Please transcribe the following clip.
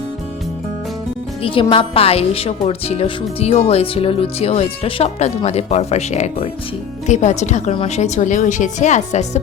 এদিকে মা পায়েসও করছিল, সুজিও হয়েছিল, লুচিও হয়েছিল, সবটা তোমাদের পরপর শেয়ার করছি। দেখতেই পাচ্ছ ঠাকুরমশাই চলেও এসেছে, আস্তে আস্তে।